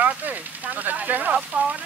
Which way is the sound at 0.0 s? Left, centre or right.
Right.